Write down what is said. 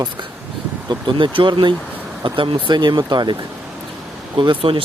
Тобто не чорний, а темно-синій металік. Коли сонячний.